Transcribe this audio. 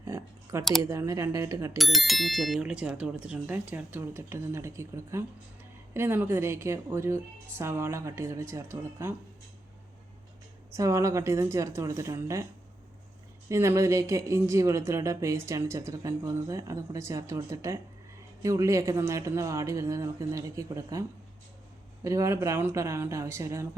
Cut ചെയ്താണ്, രണ്ടായിട്ട് cut ചെയ്ത് വെച്ചിരിക്കുന്ന ചെറിയ ഉള്ളി ചേർത്ത് കൊടുത്തിട്ടുണ്ട്. ചേർത്ത് കൊടുത്തിട്ട് ഇതൊന്ന് ഇളക്കി കൊടുക്കാം. ഇനി നമുക്കിതിലേക്ക് ഒരു സവാള കട്ട് ചെയ്തൂടെ ചേർത്ത് കൊടുക്കാം. സവാള കട്ട് ചെയ്തും ചേർത്ത് കൊടുത്തിട്ടുണ്ട്. ഇനി നമ്മളിതിലേക്ക് ഇഞ്ചി വെളുത്തുള്ളിയുടെ പേസ്റ്റാണ് ചേർത്ത് കൊടുക്കാൻ പോകുന്നത്. അതും കൂടെ ചേർത്ത് കൊടുത്തിട്ട് ഈ ഉള്ളിയൊക്കെ നന്നായിട്ടൊന്ന് വാടി വരുന്നത് നമുക്കൊന്ന് ഇളക്കി കൊടുക്കാം. ഒരുപാട് ബ്രൗൺ കളർ ആകേണ്ട ആവശ്യമില്ല. നമുക്ക്.